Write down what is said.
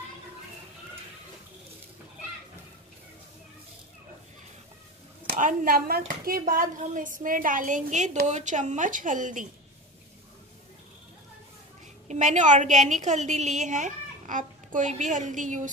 और नमक के बाद हम इसमें डालेंगे 2 चम्मच हल्दी। मैंने ऑर्गेनिक हल्दी ली है, आप कोई भी हल्दी यूज़।